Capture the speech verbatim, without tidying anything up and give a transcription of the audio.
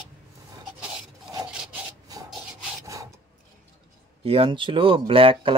ఈ అంచులు black colour.